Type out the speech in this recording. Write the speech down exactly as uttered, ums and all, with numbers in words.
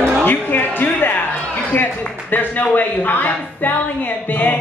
You can't do that. You can't do, there's no way you have I'm that. Selling it, bitch.